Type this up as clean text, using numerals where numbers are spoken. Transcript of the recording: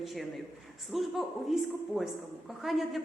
Служба у війську польському, кохання для.